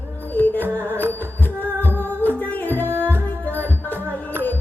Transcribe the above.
ได้เขาใจร้ายเกินไป